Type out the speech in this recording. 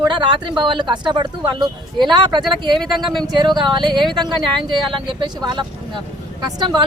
కూడా రాత్రింబవళ్ళు కష్టపడుతూ వాళ్ళు ఎలా ప్రజలకు ఏ విధంగా మేము చేరువ కావాలి, ఏ విధంగా న్యాయం చేయాలని చెప్పేసి వాళ్ళ కష్టం వాళ్ళు.